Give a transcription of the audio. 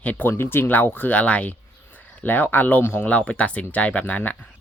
เหตุผลจริง ๆ เราคืออะไร แล้วอารมณ์ของเราไปตัดสินใจแบบนั้นอะ